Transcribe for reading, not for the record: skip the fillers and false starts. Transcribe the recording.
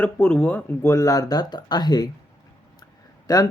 पूर्व गोलार्धात आहे. त्यानंतर.